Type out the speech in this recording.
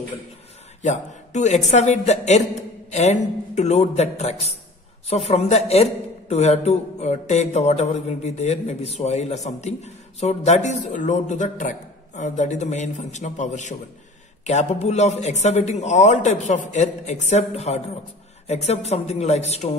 Yeah, to excavate the earth and to load the trucks. So from the earth to have to take the whatever will be there, maybe soil or something. So that is load to the truck. That is the main function of power shovel. Capable of excavating all types of earth except hard rocks, except something like stone.